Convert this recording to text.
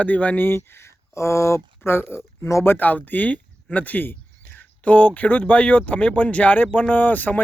દેવાની નોબત આવતી નથી. તો ખેડૂત ભાઈઓ, તમે પણ જ્યારે પણ સમય